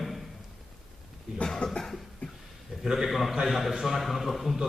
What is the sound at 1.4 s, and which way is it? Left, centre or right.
Cough, centre.